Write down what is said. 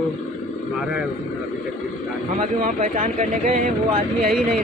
मारा है उसने अभी तक गिरफ्तार। हम अभी वहाँ पहचान करने गए हैं, वो आदमी है ही नहीं।